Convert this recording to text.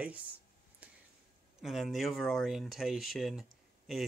And then the other orientation is